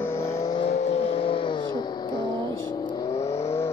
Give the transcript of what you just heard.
Guys.